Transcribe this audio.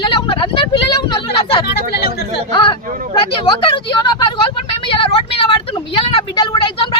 పిల్లలే ఉన్నారు, అందరు పిల్లలే ఉన్నారు సార్. ప్రతి ఒక్కరు జీవనోపాధి కోల్పోయి మేము ఇలా రోడ్డు మీద పడుతున్నాం. ఇలా నా బిడ్డలు కూడా ఎగ్జామ్.